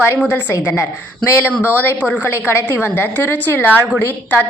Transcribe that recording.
பறிமுதல் செய்தனர். மேலும் போதைப் பொருட்களை கடத்தி வந்த திருச்சி லால்குடி.